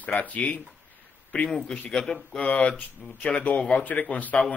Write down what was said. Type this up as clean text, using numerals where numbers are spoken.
Administrației. Primul câștigător, cele două vouchere constau.